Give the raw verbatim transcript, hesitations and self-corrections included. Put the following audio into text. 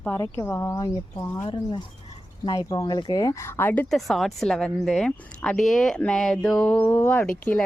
பறிக்கவா? இங்கே பாருங்க. நான் இப்போ உங்களுக்கு அடுத்த ஷார்ட்ஸில் வந்து அப்படியே மெதுவாக அப்படி கீழே.